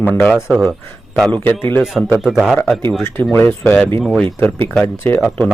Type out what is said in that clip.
मंडळासह तालुक्यातील संततधार अतिवृष्टीमुळे सोयाबीन व इतर पिकांचे अतोनात.